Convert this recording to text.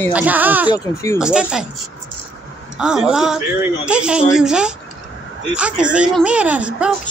I'm still confused. What's that thing? Oh, Lord. They can't use that. I can see from here that it's broken.